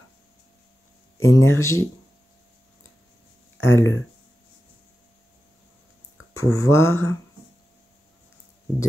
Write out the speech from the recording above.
Énergie a le pouvoir de.